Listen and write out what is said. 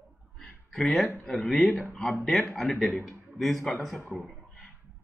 Create, read, update and delete. This is called as a CRUD.